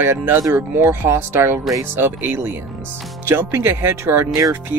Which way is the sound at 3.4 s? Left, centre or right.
Right.